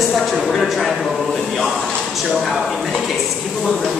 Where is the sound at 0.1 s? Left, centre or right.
Centre.